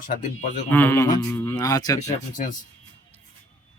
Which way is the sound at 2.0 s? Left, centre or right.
Left.